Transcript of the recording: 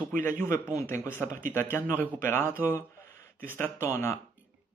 Su cui la Juve punta in questa partita ti hanno recuperato, ti strattona.